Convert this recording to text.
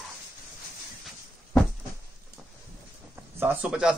750।